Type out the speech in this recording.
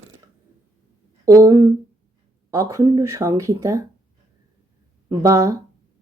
ওম অখণ্ড সংহিতা বা।